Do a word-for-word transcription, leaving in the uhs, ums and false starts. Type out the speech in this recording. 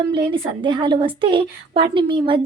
లేని సందేహాలు వస్తే వాటిని మీ మధ్య.